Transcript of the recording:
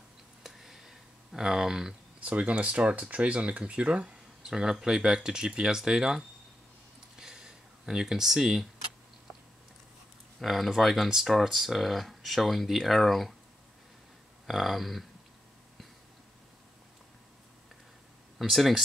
So we're going to start the trace on the computer. So I'm going to play back the GPS data, and you can see Navigon starts showing the arrow. I'm sitting